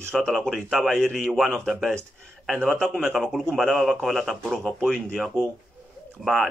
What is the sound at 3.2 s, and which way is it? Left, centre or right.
Speech, centre.